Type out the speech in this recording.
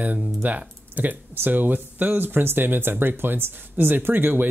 And that. Okay, so with those print statements and breakpoints, this is a pretty good way